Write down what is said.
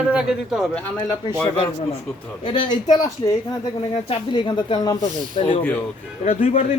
আগে দিতে হবে, আনাইলে আপনি কয়বার পুশ করতে হবে? এটা এই তেল আসলে এখানে দেখুন, এখানে চাপ দিলে এখান থেকে তেল নামতেছে, তাহলে হবে। ওকে। এটা দুইবার দিলে।